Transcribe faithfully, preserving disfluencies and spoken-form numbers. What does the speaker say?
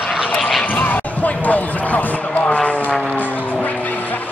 Point rolls across the bars. Ripping back.